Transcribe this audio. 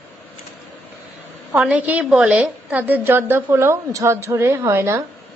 অনেকেই বলে তাদের জর্দা পোলাও ঝরঝরে হয় না।